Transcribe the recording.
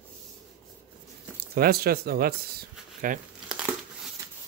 So that's just, oh, that's, okay.